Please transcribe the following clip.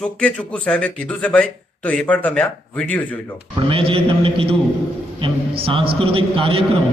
ચોખ્ખે ચોખ્ખું સાહેબે કીધું છે ભાઈ, તો એ પણ તમે આ વિડીયો જોઈ લો. પણ મેં જે તમને કીધું એમ સાંસ્કૃતિક કાર્યક્રમ.